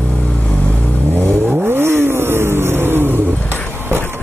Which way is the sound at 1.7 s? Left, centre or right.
Right.